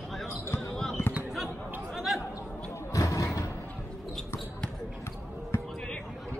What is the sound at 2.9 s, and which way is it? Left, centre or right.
Basketball bounce, left.